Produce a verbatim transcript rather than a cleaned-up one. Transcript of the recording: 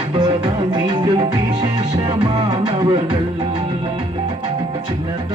என்பதால் நீங்கள் விசேஷமானவர்கள். சின்ன.